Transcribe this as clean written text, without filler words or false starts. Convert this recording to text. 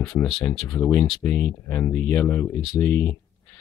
From the center for the wind speed, and the yellow is the